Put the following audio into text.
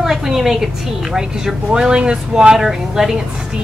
Like when you make a tea, right? Because you're boiling this water and you're letting it steep.